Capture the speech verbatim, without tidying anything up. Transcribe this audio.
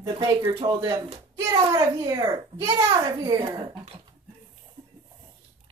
The baker told them, "Get out of here! Get out of here!"